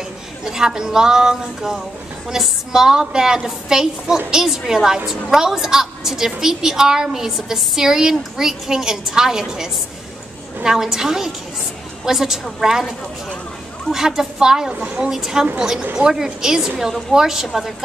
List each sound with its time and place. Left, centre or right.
0.5 s a woman's voice: centre
13.9 s a woman's voice: centre
15.8 s speech: right
16.1 s a woman's voice: centre